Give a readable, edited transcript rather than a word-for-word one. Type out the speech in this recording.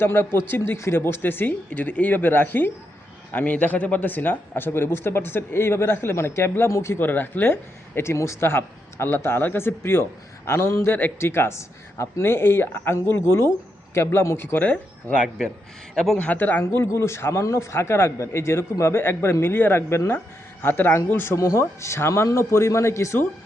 আমরা পশ্চিম দিক ফিরে বসতেছি, যদি এইভাবে রাখি, আমি দেখাতে পারতেছি না, আশা করি বুঝতে পারতেছেন। এইভাবে রাখলে মানে কেবলামুখী করে রাখলে এটি মুস্তাহাব, আল্লাহ তাআলার কাছে প্রিয় আনন্দের একটি কাজ। আপনি এই আঙ্গুলগুলো কেবলামুখী করে রাখবেন এবং হাতের আঙ্গুলগুলো সামান্য ফাঁকা রাখবেন। এই যেরকমভাবে একবারে মিলিয়ে রাখবেন না, হাতের আঙ্গুলসমূহ সামান্য পরিমাণে কিছু।